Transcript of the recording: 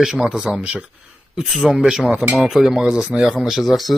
Manata salmışıq. 315 manata Manatoliya mağazasına yaxınlaşacaqsınız.